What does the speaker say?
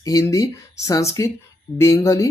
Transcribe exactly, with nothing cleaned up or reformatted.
Hindi, Sanskrit, Bengali.